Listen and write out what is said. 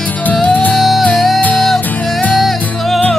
Eu creio.